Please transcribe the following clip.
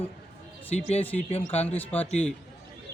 CPI, CPM, Congress party.